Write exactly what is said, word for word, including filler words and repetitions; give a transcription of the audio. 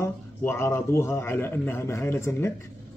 وعرضوها على أنها مهانة لك.